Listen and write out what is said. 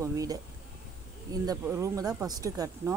வீடு. இந்த ரூமு தான் ஃபஸ்ட்டு கட்டினோம்.